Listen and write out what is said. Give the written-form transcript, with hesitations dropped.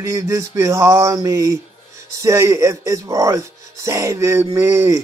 Leave this behind me. Say if it's worth saving me.